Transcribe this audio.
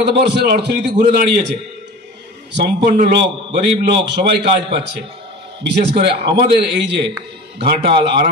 ভারতবর্ষের অর্থনীতি ঘুরে দাঁড়িয়েছে, সম্পন্ন লোক, গরিব লোক সবাই কাজ পাচ্ছে। বিশেষ করে আমাদের এই যে ঘাটাল,